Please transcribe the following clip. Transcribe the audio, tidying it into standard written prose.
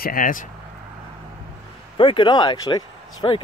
It has. Very good art, actually. It's very good.